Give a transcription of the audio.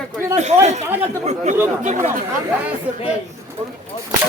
இல்லைன்னா கோயில் கலகத்து குரு முட்டு போடும்.